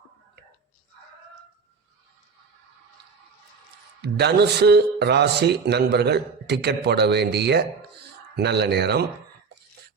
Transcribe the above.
தனுசு ராசி நண்பர்கள் டிக்கெட் போட வேண்டிய நல்ல நேரம்.